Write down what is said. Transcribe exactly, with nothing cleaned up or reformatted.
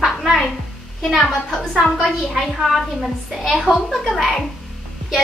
Phẩm này. Khi nào mà thử xong có gì hay ho thì mình sẽ hứng với các bạn. Vậy.